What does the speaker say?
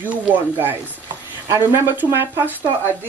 You want, guys. And remember to my pasta, I did.